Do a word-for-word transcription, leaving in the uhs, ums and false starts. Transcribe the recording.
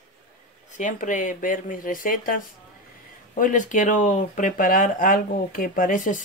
Siempre ver mis recetas. Hoy les quiero preparar algo que parece